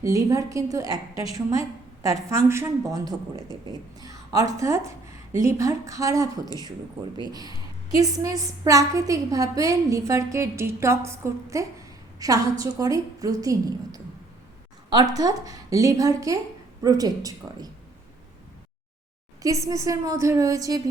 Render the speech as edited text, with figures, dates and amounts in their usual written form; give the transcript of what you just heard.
Liver কিন্তু একটা সময় তার ফাংশন বন্ধ করে দেবে, অর্থাৎ লিভার খারাপ হতে শুরু করবে। কিশমিশ প্রাকৃতিকভাবে লিভারকে ডিটক্স করতে সাহায্য করে প্রতিনিয়ত, অর্থাৎ লিভারকে প্রোটেক্ট করে। কিশমিশের মধ্যে রয়েছে।